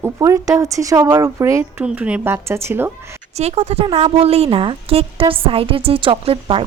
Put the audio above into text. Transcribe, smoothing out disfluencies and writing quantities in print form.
উপরেরটা হচ্ছে সবার উপরে টুনটুনির বাচ্চা ছিল। যে কথাটা না বললেই না, কেকটার সাইডের যে চকলেট বার।